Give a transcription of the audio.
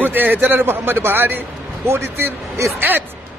With General Muhammad Buhari, who the thing is eight.